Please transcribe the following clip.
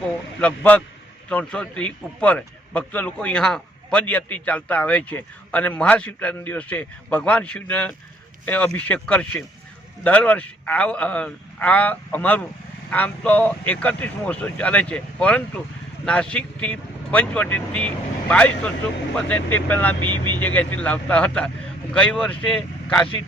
લગભગ 300થી ઉપર ભક્ત લોકો અહીંયા પદયાત્રી ચાલતા આવે છે અને મહાશિવરાત્રિના દિવસે ભગવાન શિવને અભિષેક કરશે. દર વર્ષ આ અમારું આમ તો 31મું વર્ષ ચાલે છે, પરંતુ નાસિકથી પંચવટીથી 22 વર્ષો ઉપર થાય તે પહેલાં બીજી બીજી જગ્યાએથી લાવતા હતા. ગઈ વર્ષે કાશી.